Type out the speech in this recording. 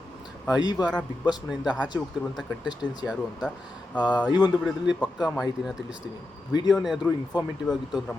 ಈ ವಾರ big boss ಮನೆಯಿಂದ ಆಚೆ ಹೋಗ್ತಿರುವಂಥ ಕಂಟೆಸ್ಟೆಂಟ್ಸ್ ಯಾರು ಅಂತ ಈ ಒಂದು ವಿಡಿಯೋದಲ್ಲಿ ಪಕ್ಕಾ ಮಾಹಿತಿನ ತಿಳಿಸ್ತೀನಿ. ವಿಡಿಯೋನೇ ಆದರೂ ಇನ್ಫಾರ್ಮೇಟಿವ್ ಆಗಿತ್ತು ಅಂದ್ರೆ.